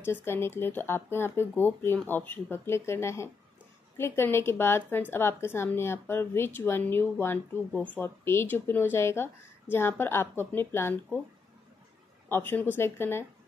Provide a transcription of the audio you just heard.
Purchase करने के लिए, तो आपको यहाँ पे गो प्रीमियम ऑप्शन पर क्लिक करना है। क्लिक करने के बाद फ्रेंड्स अब आपके सामने यहाँ पर which one you want to go for page open हो जाएगा, जहाँ पर आपको अपने प्लान को ऑप्शन को सिलेक्ट करना है।